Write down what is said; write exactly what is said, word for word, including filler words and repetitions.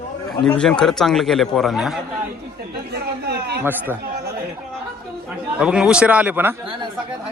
नियोजन खरंच चांगलं केलंय पोरांनी हा. मस्त. बघ, उशिरा आले पण हा.